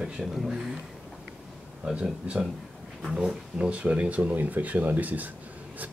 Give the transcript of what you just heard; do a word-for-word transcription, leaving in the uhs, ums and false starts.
Infection or not? Uh, this one, this one no, no swelling, so no infection. Uh, this is.